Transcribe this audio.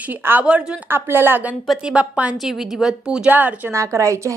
आवर्जून आपल्याला गणपती बाप्पांची विधिवत पूजा अर्चना करायची आहे.